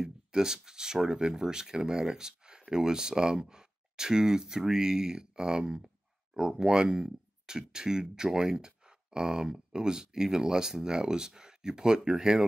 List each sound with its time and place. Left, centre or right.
0.0 s speech: centre